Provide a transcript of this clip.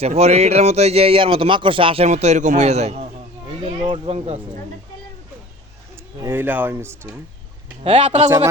পরে এটার মতো এই যে ইয়ার মতো মাকড়সা আঁশের মতো এরকম হয়ে যায়। এই যে লোট বাংতা আছে। এইলা হয় মিষ্টি। হ্যাঁ, আতলা। আচ্ছা।